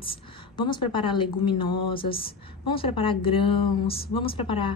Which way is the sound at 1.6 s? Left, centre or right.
Left.